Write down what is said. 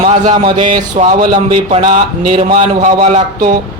समाजामध्ये स्वावलंबीपणा निर्माण व्हावा लागतो.